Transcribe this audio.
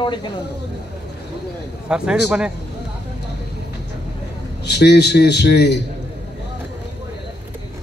Sir ಸೈಡಿಗೆ ಬನ್ನಿ. ಶ್ರೀ ಶ್ರೀ ಶ್ರೀ.